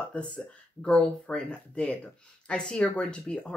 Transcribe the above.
This girlfriend did. I see you're going to be